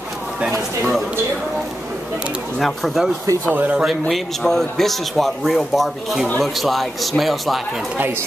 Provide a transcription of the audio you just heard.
Than his brother. Now, for those people that are in Williamsburg, this is what real barbecue looks like, smells like, and tastes